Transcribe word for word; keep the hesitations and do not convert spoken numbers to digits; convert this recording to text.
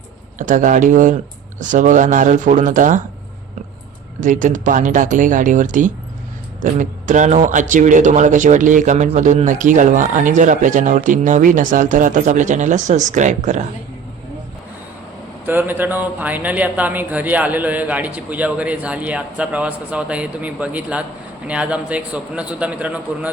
आता गाडीवर असं बघा, नारळ फोडून आता इथे पाणी टाकले गाडीवरती. तर मित्रांनो, आजची व्हिडिओ तुम्हाला कशी वाटली हे कमेंटमधून नक्की कळवा आणि जर आपल्या चॅनलवरती नवीन असाल तर आताच आपल्या चॅनलला सबस्क्राईब करा. तर मित्रांनो, फायनली आता आम्ही घरी आलेलो आहे. गाडीची पूजा वगैरे झाली आहे. आजचा प्रवास कसा होता हे तुम्ही बघितलात आणि आज आमचं एक स्वप्नसुद्धा मित्रांनो पूर्ण.